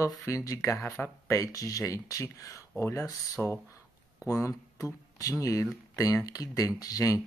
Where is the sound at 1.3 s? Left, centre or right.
Left.